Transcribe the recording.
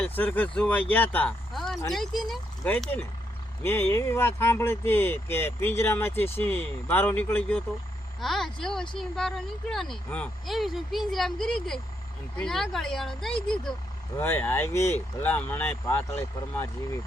સરઘસ જોવા ગયા તા. હા, ને ગઈ હતી ને. ગઈ હતી ને? મેં એવી વાત સાંભળી હતી કે પિંજરામાંથી સિંહ બારો નીકળી ગયો તો. હા, જેવો સિંહ બારો નીકળ્યો ને એવી જ હું પિંજરામાં ગરી ગઈ અને અને આગળ યાળો દઈ દીધો. ભાઈ આવી ભલા મણાય પાતળી પરમાર જેવી.